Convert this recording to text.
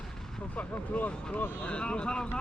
형 들어가.